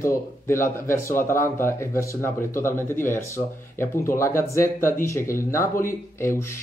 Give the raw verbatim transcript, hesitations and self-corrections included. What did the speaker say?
Della, verso l'Atalanta e verso il Napoli è totalmente diverso, e appunto la Gazzetta dice che il Napoli è uscito.